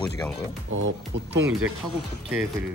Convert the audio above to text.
보여주게 한 거예요? 보통 이제 카고 포켓을.